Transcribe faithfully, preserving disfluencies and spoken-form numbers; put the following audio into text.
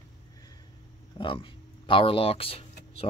Um, power locks. So